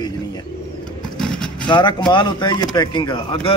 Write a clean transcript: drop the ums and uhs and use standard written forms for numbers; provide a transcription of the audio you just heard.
भेजनी है। सारा कमाल होता है ये पैकिंग का। अगर।